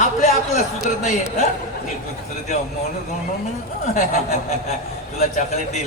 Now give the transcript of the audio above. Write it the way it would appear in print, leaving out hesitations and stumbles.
आपल्या आपल्याला सुधरत नाहीये हं? एक दुसरं देव म्हणून तुला चॉकलेट देईल.